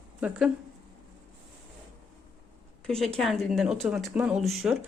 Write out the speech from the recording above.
Bakın. Köşe kendiliğinden otomatikman oluşuyor.